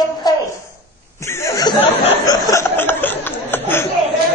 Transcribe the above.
Place.